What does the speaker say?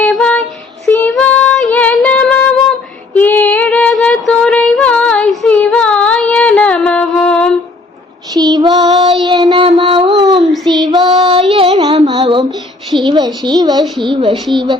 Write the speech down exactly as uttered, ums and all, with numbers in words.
தேவாய் சிவாய நமவோம். ஏழக துறைவாய் சிவாய நமவோம். சிவாய நம ஓம், சிவாய நம ஓம், சிவ சிவ சிவ சிவ.